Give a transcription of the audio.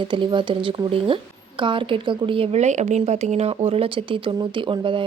தெளிவாக தெரிஞ்சுக்க முடியுங்க. கார் கேட்கக்கூடிய விலை அப்படின்னு பார்த்தீங்கன்னா 1,99,000.